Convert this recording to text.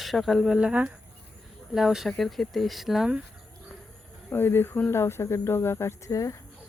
সকালবেলা লাউ শাকের খেতে এসলাম। ওই দেখুন লাউ শাকের ডগা কাটছে।